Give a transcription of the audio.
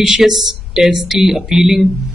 Delicious, tasty, appealing.